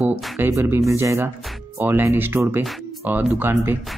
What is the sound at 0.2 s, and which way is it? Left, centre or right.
Speech, centre.